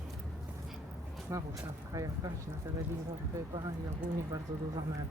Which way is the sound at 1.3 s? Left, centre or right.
Right.